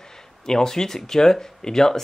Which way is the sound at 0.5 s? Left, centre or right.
Centre.